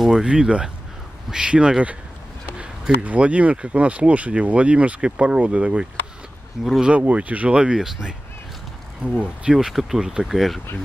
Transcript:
Вида. Мужчина как Владимир, как у нас лошади, владимирской породы, такой грузовой, тяжеловесный. Вот, девушка тоже такая же примерно.